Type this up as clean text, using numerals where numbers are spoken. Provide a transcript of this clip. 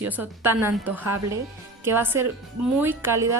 Tan antojable, que va a ser muy cálida.